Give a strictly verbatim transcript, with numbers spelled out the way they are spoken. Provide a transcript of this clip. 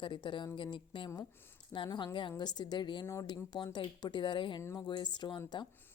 ಕರೀತಾರೆ ಅವನಿಗೆ ನಿಕ್ನೇಮು. ನಾನು ಹಾಗೆ ಹಂಗಿಸ್ತಿದ್ದೆ, ಏನೋ ಡಿಂಪು ಅಂತ ಇಟ್ಬಿಟ್ಟಿದ್ದಾರೆ ಹೆಣ್ಮಗು ಹೆಸರು ಅಂತ.